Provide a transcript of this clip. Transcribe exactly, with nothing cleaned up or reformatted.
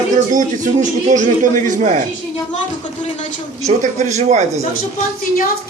Крадуть, і цю ручку теж ніхто не візьме. Очищення владу, который начал Що ви так переживаєте за Так что пан Синявский.